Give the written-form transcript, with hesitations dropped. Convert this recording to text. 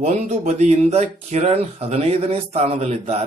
ಒಂದು ಬದಿಯಿಂದ ಕಿರಣ್ 15ನೇ ಸ್ಥಾನದಲ್ಲಿದ್ದಾರೆ.